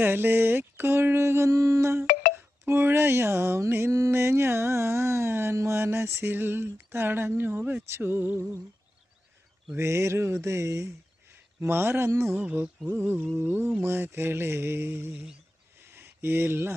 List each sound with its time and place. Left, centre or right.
0.0 s speech: right
1.5 s a sound: right
2.6 s speech: right
4.1 s music: right
6.3 s speech: right
9.8 s speech: right
11.6 s speech: right
12.1 s speech: right
12.4 s mantra: right
13.8 s speech: right
15.8 s a sound: right